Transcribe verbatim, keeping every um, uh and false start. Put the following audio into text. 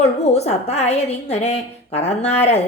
കൊള്ളൂ സത്തായതിങ്ങനെ കറന്നാര.